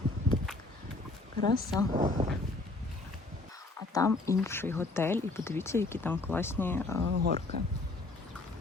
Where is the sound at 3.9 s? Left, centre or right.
Centre.